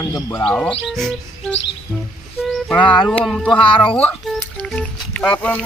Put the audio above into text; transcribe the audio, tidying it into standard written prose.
જબ્બર આવો, પણ હારું આમ તો હારો હો. આપણને.